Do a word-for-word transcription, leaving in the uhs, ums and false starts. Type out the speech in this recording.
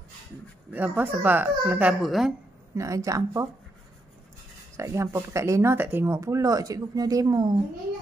Apa sebab kelam kabut kan nak ajak hampa. Sekejap lagi hampa pekat lena tak tengok pula cikgu punya demo.